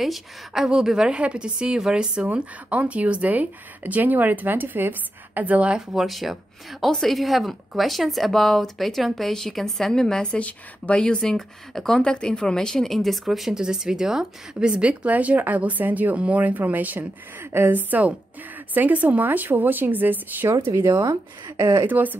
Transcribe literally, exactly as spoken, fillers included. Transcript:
I will be very happy to see you very soon on Tuesday, January twenty-fifth at the live workshop. Also, if you have questions about Patreon page, you can send me a message by using contact information in description to this video. With big pleasure, I will send you more information. Uh, so, thank you so much for watching this short video. Uh, it was